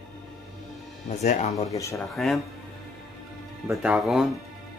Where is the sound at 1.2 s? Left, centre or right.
Left.